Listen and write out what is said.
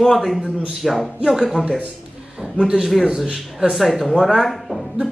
Podem denunciá-lo. E é o que acontece. Muitas vezes aceitam o horário,